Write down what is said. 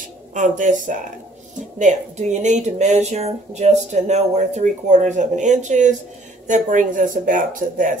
On this side. Now, do you need to measure just to know where 3/4 of an inch is? That brings us about to that.